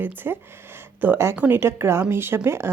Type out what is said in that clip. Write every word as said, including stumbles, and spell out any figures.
হয়েছে। তো এখন এটা ক্রাম হিসাবে।